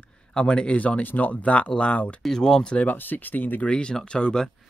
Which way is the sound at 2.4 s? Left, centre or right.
Centre.